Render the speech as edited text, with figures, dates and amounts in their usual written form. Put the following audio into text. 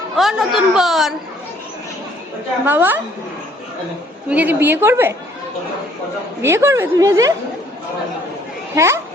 ও নতুন বর বাবা, তুমি কি বিয়ে করবে? বিয়ে করবে তুমি যে? হ্যাঁ।